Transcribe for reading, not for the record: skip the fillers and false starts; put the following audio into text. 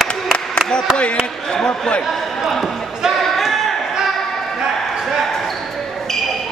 Smart play, Ant. Smart play.